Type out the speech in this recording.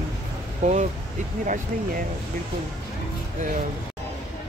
वो इतनी रश नहीं है बिल्कुल।